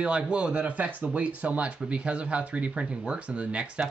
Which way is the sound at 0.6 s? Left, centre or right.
Right.